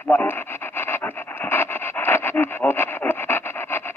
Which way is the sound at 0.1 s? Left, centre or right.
Left.